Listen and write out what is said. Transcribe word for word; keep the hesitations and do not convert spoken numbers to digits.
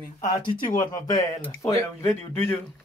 Ah, ticci wot maber, apwoyo lawiny radio ducu.